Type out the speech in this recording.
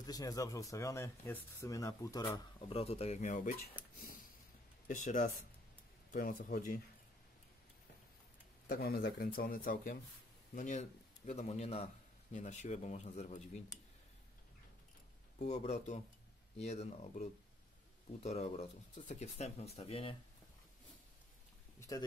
Teoretycznie jest dobrze ustawiony, jest w sumie na półtora obrotu, tak jak miało być. Jeszcze raz powiem, o co chodzi. Tak mamy zakręcony całkiem. No nie, wiadomo, nie na siłę, bo można zerwać gwint. Pół obrotu, jeden obrót, półtora obrotu. To jest takie wstępne ustawienie. I wtedy